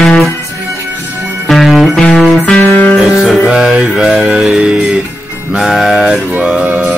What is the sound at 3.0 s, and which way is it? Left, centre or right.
Music, centre.